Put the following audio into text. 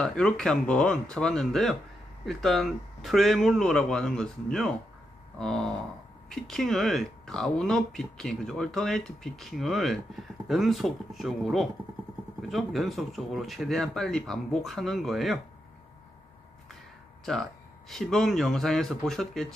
이렇게 한번 쳐봤는데요. 일단 트레몰로라고 하는 것은요, 피킹을 다운업 피킹, 그죠? 얼터네이트 피킹을 연속적으로, 그죠? 연속적으로 최대한 빨리 반복하는 거예요. 자, 시범 영상에서 보셨겠지만